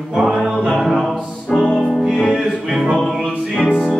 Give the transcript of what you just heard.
While the House of Peers withholds its